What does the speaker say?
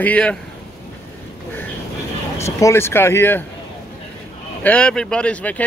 Here. It's a police car here. Everybody's vacation.